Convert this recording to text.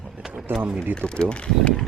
Ang dami dito, pre, oh.